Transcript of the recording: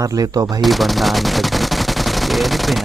लेता हूँ भाई बंदा आने तक भाई। तेरी।